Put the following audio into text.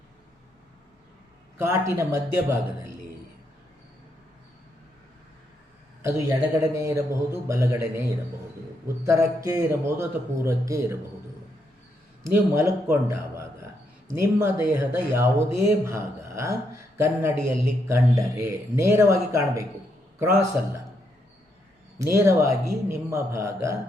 ಕಾಟಿನ ಮಧ್ಯಭಾಗದಲ್ಲಿ, ಅದು ಎಡಗಡೆನೇ ಇರಬಹುದು, ಬಲಗಡೆನೇ ಇರಬಹುದು, ಉತ್ತರಕ್ಕೆ ಇರಬಹುದು ಅಥವಾ ಪೂರ್ವಕ್ಕೆ ಇರಬಹುದು. ನೀವು ಮಲಕ್ಕೊಂಡಾವಾಗ ನಿಮ್ಮ ದೇಹದ ಯಾವುದೇ ಭಾಗ ಕನ್ನಡಿಯಲ್ಲಿ ಕಂಡರೆ ನೇರವಾಗಿ ಕಾಣಬೇಕು, ಕ್ರಾಸ್ ಅಲ್ಲ, ನೇರವಾಗಿ ನಿಮ್ಮ ಭಾಗ.